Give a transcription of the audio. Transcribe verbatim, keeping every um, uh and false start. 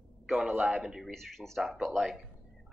go in a lab and do research and stuff, but like.